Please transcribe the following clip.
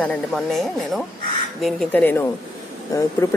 మొన్నే నేను దీనికి ఇంకా నేను ఇప్పుడు.